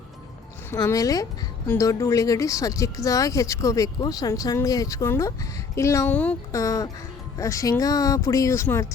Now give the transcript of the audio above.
ಆಮೇಲೆ ಒಂದು ದೊಡ್ಡ ಉಳ್ಳಾಗಡ್ಡಿ ಚಿಕ್ಕದಾಗಿ ಹೆಚ್ಕೋಬೇಕು. ಸಣ್ಣ ಸಣ್ಣಗೆ ಹೆಚ್ಕೊಂಡು ಇಲ್ಲಿ ನಾವು ಶೇಂಗಾ ಪುಡಿ ಯೂಸ್ ಮಾಡ್ತೀವಿ.